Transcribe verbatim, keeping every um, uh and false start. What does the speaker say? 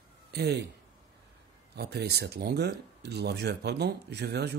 Et après cette longueur, largeur, pardon, je vais ajouter.